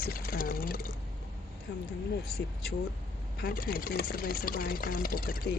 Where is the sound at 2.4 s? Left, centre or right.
Left.